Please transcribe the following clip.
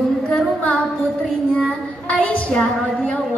Ke rumah putrinya Aisyah radhiyallahu.